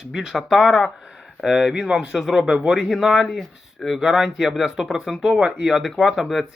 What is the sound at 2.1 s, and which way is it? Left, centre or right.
Speech, centre.